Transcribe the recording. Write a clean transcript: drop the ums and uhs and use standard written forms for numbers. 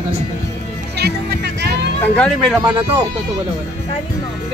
Masyadong matagal. Tanggalin, may laman na to. Ito, wala, wala. Salin mo.